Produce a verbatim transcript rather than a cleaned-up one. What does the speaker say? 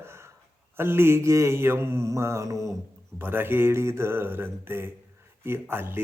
ಅಲ್ಲಿಗೆ ಯಮ್ಮನು ಬರ ಹೇಳಿದರಂತೆ. ಈ ಅಲ್ಲಿ.